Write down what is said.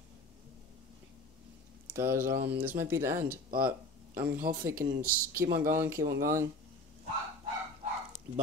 Because this might be the end, but I'm hopefully can keep on going, keep on going.